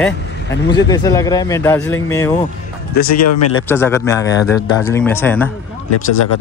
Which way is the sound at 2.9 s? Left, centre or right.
Left.